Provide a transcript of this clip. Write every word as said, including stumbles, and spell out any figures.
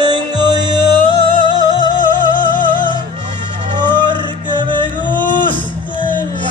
Vengo yo porque me gusta el